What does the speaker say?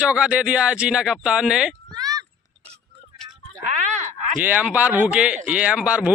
चौका दे दिया है चीना कप्तान ने। ये एम्पायर भूखे, ये एम्पायर।